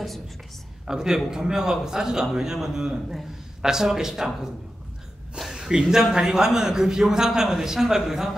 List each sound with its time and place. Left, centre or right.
0.8 s a man's voice: centre
5.6 s a man's voice: centre